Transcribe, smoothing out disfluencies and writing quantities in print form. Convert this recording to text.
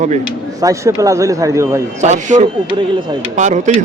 হবে? 400 প্লাস হলে ছাড়ি দেবো ভাই, 400-র উপরে গেলে ছাড়ি দেবো। পার হতেই।